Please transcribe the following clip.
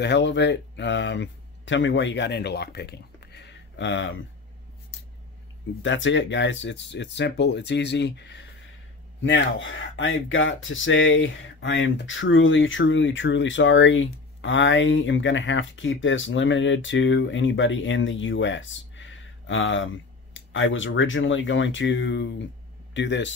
The hell of it. Tell me why you got into lockpicking. That's it, guys. It's simple. It's easy. Now, I've got to say I am truly, truly, truly sorry. I am going to have to keep this limited to anybody in the U.S. I was originally going to do this.